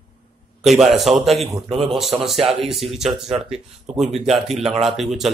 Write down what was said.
कई बार ऐसा होता है कि घुटनों में बहुत समस्या आ गई है सीढ़ी चढ़ते चढ़ते, तो कोई विद्यार्थी लंगड़ाते हुए चल।